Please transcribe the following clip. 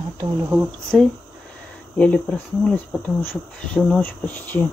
Готовлю голубцы. Еле проснулись, потому что всю ночь почти.